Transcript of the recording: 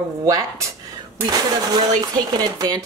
Wet, we could have really taken advantage.